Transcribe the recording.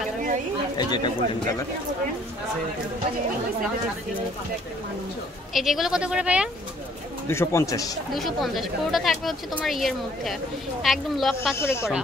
এই যে এটা গোল্ডেন কালার। এই যেগুলো কত করে ভাইয়া? 250। 250। পুরোটা থাকবে হচ্ছে তোমার ইয়ের মধ্যে, একদম লক পাথরে করা।